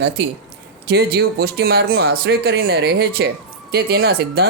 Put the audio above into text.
નથી. જે જીવ પુષ્ટિમાર્ગનો આશ્રય કરીને રહે છે તે તેના સિદ્ધાંત.